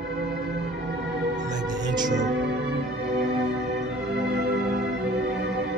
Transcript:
I like the intro.